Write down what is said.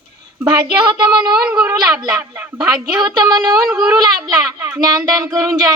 भाग्य होतं म्हणून गुरु लाभला, भाग्य होतं म्हणून गुरु लाभला, ज्ञानदान करून.